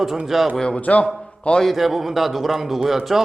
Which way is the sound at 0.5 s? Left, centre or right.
Centre.